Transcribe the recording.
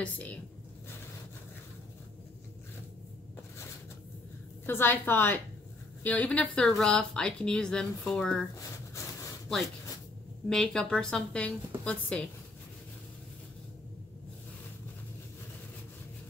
See. Because I thought, you know, even if they're rough, I can use them for, like, makeup or something. Let's see.